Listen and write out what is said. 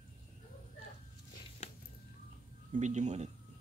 Video mo ulit.